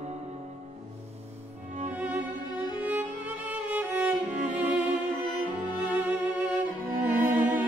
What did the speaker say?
(no speech)